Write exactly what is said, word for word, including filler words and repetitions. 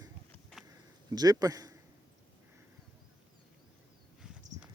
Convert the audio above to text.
Джипи.